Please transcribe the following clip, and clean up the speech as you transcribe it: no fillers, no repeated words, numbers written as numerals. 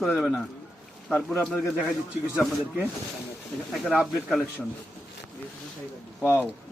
করা যাবে না। তারপরে আপনাদেরকে দেখা দিচ্ছি কিছু আপনাদেরকে একটা update collection. Wow.